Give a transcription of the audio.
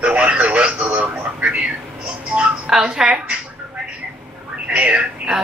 The one to the left a little more prettier. Oh, it's her? Yeah.